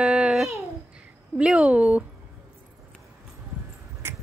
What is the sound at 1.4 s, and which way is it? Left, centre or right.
Speech, centre.